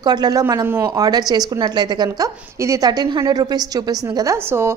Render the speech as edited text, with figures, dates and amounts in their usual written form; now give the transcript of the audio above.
ఫ్లిప్కార్ట్లలో మనము ఆర్డర్ చేసుకున్నట్లయితే కనుక ఇది 1300 రూపీస్ చూపిస్తుంది కదా. సో